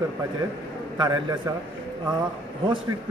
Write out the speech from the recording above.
करपाचें थारायल्लें आसा. हो स्ट्रीट.